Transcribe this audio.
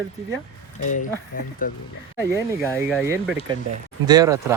ಹೇಳ್ತಿದ್ಯಾ? ಏ, ಎಂತದ್ದು ಇಲ್ಲ. ಏನೀಗ ಈಗ ಏನ್ ಬೇಡ್ಕಂಡೆ ದೇವ್ರ ಹತ್ರ?